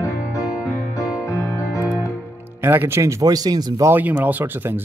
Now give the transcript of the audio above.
And I can change voicings and volume and all sorts of things.